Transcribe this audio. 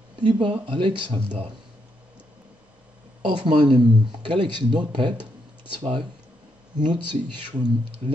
Lieber Alexander, auf meinem Galaxy Notepad 2 nutze ich schon